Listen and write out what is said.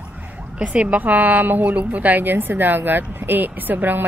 Kasi baka mahulog po tayo dyan sa dagat. Eh, sobrang